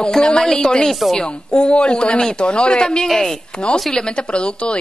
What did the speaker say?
Una mala intención. Hubo el tonito, ¿no? Pero también es, ¿no? Posiblemente producto de